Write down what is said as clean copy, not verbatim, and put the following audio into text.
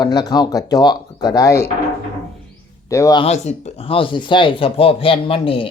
แล้วเฮาก็เจาะก็ได้ แต่ว่าเฮาสิใช้เฉพาะแผ่นมันนี่